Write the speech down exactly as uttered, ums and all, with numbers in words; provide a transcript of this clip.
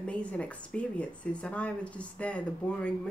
Amazing experiences, and I was just there, the boring.